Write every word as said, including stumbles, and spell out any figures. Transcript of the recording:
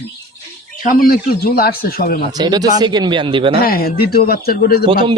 সামান্য একটু ঝুল আসছে সবে মাত্র। আচ্ছা, এটা হচ্ছে সেকেন্ড বিয়ান দিবে না? হ্যাঁ হ্যাঁ, দ্বিতীয় বাচ্চার করে। প্রথম।